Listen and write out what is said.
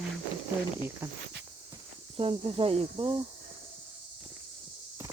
ไปเซินอีกกัน เซินไปใส่อีกบ่